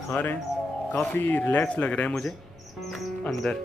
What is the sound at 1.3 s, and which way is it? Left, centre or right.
Speech, left.